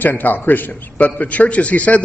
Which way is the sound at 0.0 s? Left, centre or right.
Left.